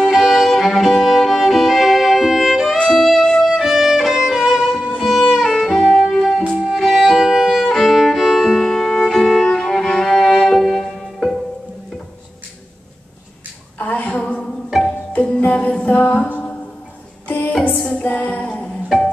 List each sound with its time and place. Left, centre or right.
0.0 s music: centre
3.5 s violin: centre
5.4 s music: centre
6.5 s violin: centre
8.5 s music: centre
13.7 s a sound: left
14.1 s music: left
17.6 s music: left